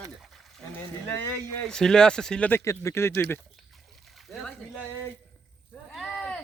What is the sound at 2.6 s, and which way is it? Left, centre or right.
Speech, left.